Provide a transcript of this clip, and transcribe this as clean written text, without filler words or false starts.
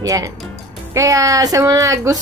Yan. Kaya sa mga gusto